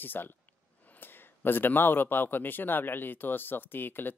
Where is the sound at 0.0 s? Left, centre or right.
Left.